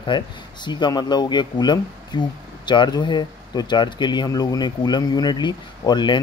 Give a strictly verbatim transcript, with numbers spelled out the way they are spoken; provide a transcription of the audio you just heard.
है। सी का मतलब हो गया coulomb, Q charge है तो चार्ज के लिए हम लोगों ने कूलम यूनिट ली और लेंथ।